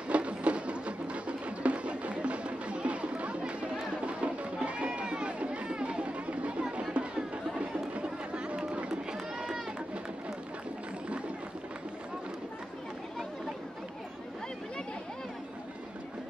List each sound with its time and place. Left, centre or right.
0.1 s music: right
4.0 s run: right
6.6 s music: right